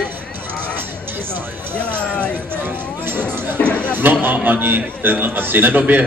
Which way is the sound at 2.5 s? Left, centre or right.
Right.